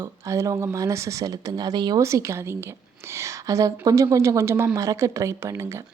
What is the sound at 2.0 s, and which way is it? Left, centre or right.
Speech, right.